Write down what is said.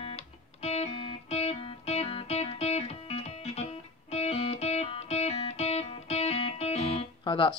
How that